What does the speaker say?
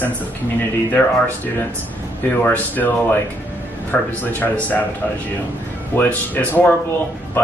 Sense of community. There are students who are still like purposely try to sabotage you, which is horrible, but.